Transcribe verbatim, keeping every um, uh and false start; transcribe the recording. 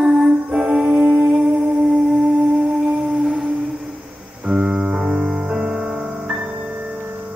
って。